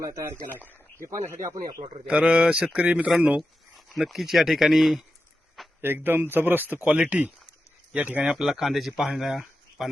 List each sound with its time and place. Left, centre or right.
0.0 s speech: right
2.0 s speech: centre
3.8 s speech: centre
5.8 s speech: right
6.8 s speech: right
8.2 s speech: centre
9.4 s a sound: centre